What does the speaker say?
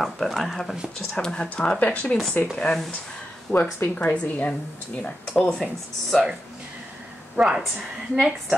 But I haven't had time. I've actually been sick and work's been crazy and, you know, all the things. So, right, next.